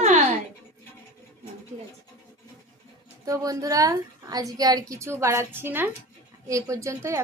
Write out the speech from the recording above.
ঠিক আছে। তো বন্ধুরা, আজকে আর কিছু বাড়াচ্ছি না, এই পর্যন্তই।